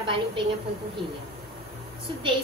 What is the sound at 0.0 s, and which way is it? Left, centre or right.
Speech, centre.